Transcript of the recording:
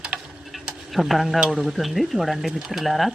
శుభ్రంగా ఉడుకుతుంది. చూడండి మిత్రులారా.